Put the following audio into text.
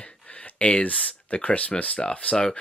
is the Christmas stuff. So